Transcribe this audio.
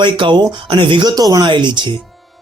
વાયકાઓ અને વિગતો વણાયેલી છે.